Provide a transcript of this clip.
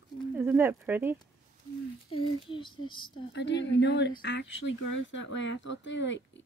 Isn't that pretty? And then here's this stuff. I didn't know it actually grows that way. I thought they like